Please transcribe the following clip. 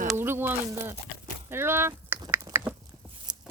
우리 고양인데. 일로 와.